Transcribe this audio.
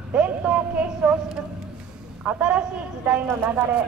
伝統を継承しつつ新しい時代の流れ。